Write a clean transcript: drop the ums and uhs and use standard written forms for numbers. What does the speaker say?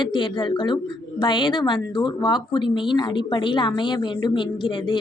தேர்தல்களும் வயது வந்தோர் வாக்குரிமையின் அடிப்படையில் அமைய வேண்டும் என்கிறது.